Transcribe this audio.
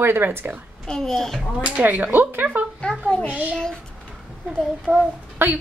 Where do the reds go? In there. There you go. Oh, careful. Oh, you